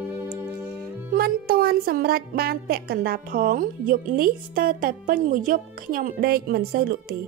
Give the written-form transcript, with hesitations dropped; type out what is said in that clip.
មិនទាន់សម្រេចបានពាក់កណ្ដាលផង យប់នេះស្ទើរតែពេញមួយយប់ខ្ញុំដេកមិនសូវលក់ទេ។